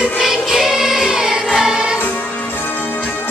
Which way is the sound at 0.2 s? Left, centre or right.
Centre.